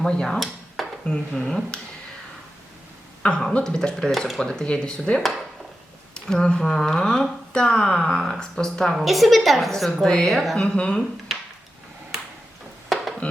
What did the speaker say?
Моя. Угу. Ага, ну тобі теж прийдеться обходити. Я йду сюди. Ага, так, поставимо І собі теж сюди. зашкодила. Угу.